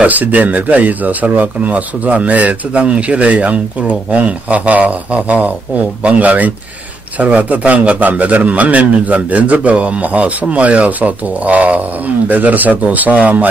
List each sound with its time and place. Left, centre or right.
0.0 s speech: right